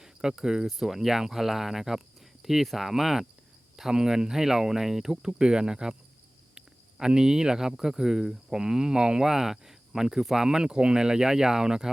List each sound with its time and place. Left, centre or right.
0.0 s speech: centre
7.0 s speech: centre